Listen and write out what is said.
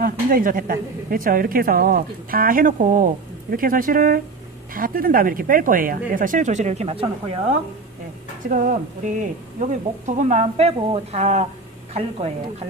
이제 됐다. 그렇죠. 이렇게 해서 다 해놓고 이렇게 해서 실을 다 뜯은 다음에 이렇게 뺄 거예요. 그래서 실 조실을 이렇게 맞춰놓고요. 네, 지금 우리 여기 목 부분만 빼고 다 갈를 거예요.